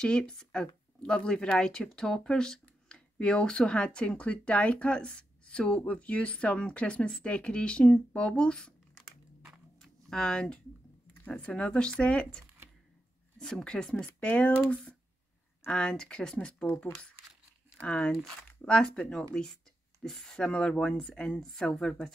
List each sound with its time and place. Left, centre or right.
0.0 s speech: centre
9.8 s a sound: centre
11.2 s speech: left
16.6 s speech: left
17.8 s speech: centre